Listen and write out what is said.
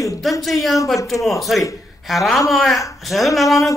യുദ്ധം ചെയ്യാൻ പറ്റുമോ? സോറി, ഹറാമായ ഷഹറുൽ ഹറാമിനെ.